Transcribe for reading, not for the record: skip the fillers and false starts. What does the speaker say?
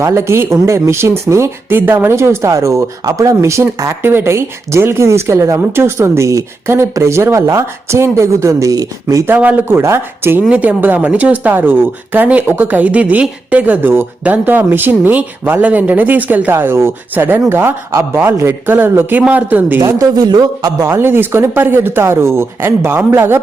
వాళ్ళకి ఉండే మిషన్స్ ని తీద్దామని చూస్తారు. అప్పుడు ఆ మిషన్ యాక్టివేట్ అయి జైలుకి తీసుకెళ్దామని చూస్తుంది. కానీ ప్రెషర్ వల్ల చైన్ తెగుతుంది. మిగతా వాళ్ళు కూడా చైన్ ని తెంపుదామని చూస్తారు. కానీ ఒక ఖైదీది తెగదు. దాంతో ఆ మిషన్ ని వాళ్ళ వెంటనే తీసుకెళ్తారు. సడన్ గా ఆ ball red colour లోకి మారుతుంది. దాంతో వీళ్ళు ఆ బాల్ ని తీసుకొని పరిగెడుతారు అండ్ బాంబ్ లాగా.